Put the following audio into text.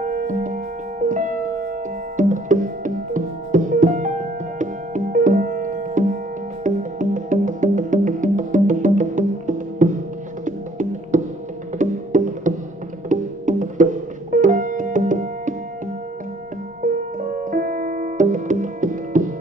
(no speech)